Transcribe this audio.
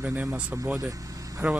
Nema slobode.